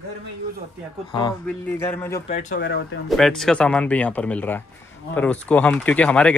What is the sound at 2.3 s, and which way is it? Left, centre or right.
Speech, left.